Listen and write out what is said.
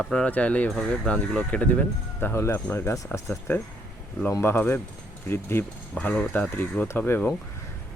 আপনারা চাইলে এভাবে ব্রাঞ্চগুলো কেটে দিবেন, তাহলে আপনার গাছ আস্তে আস্তে লম্বা হবে, বৃদ্ধি ভালো, তাড়াতাড়ি গ্রোথ হবে এবং।